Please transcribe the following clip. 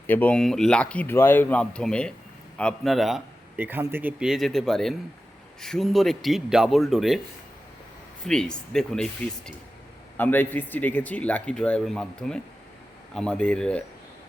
এবং লাকি ড্রয়ের মাধ্যমে আপনারা এখান থেকে পেয়ে যেতে পারেন সুন্দর একটি ডাবল ডোরের ফ্রিজ। দেখুন এই ফ্রিজটি, আমরা এই ফ্রিজটি রেখেছি লাকি ড্রয়ের মাধ্যমে আমাদের।